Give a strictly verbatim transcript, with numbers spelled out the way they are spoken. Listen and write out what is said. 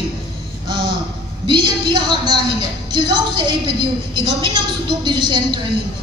B J P ha na hi ne thil zo se e pe diu i gam inam su tuk di center hin.